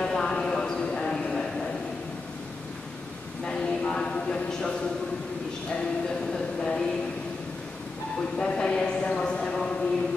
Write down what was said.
Várja az ő eljövetelét. Mellém állt ugyanis az Úr, és elüldöttött belém, hogy befejezzem az evangélium.